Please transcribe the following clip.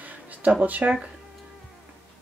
Just double check.